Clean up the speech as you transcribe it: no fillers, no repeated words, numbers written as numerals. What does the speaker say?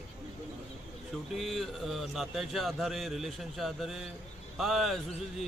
शेवटी नात्याच्या आधारे, रिलेशनच्या आधारे. हाय सुशीलजी.